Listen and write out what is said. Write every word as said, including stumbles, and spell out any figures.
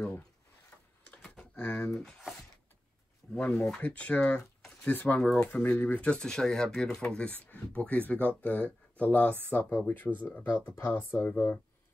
And one more picture. This one we're all familiar with, just to show you how beautiful this book is. We got the, the Last Supper, which was about the Passover.